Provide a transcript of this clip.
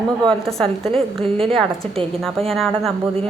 പോലത്തെ സ്ഥലത്തിൽ ഗ്രില്ലിൽ അടച്ചിട്ടിരിക്കുന്നു. അപ്പോൾ ഞാൻ അവിടെ നമ്പൂതിരി.